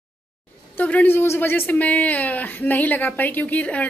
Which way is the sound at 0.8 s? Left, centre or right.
Left.